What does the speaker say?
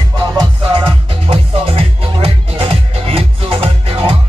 बाबा सारा पैसा।